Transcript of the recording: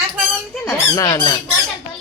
નાખવાનો નથી ને? ના ના.